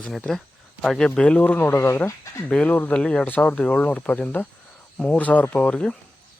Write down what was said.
ಸ್ನೇಹಿತರೆ. ಹಾಗೆ ಬೇಲೂರು ನೋಡೋದಾದರೆ, ಬೇಲೂರದಲ್ಲಿ 2700 ರೂಪಾಯಿಂದ 3000 ರೂಪಾಯಿವರೆಗೆ.